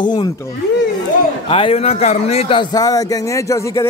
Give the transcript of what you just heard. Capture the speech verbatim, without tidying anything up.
Juntos. Hay una carnita asada que han hecho, así que...